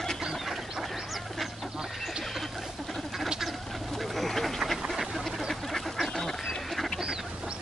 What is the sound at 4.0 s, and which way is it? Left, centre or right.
Bird, centre.